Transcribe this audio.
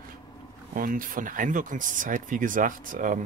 Und von der Einwirkungszeit, wie gesagt,